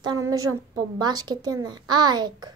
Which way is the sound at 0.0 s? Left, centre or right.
Centre.